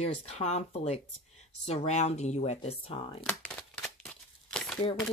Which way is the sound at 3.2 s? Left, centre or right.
Centre.